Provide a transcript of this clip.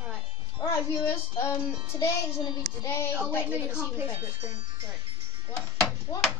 Alright. Alright, viewers. Today is gonna be today. Oh wait, no, you can't play split screen. Sorry. What? What?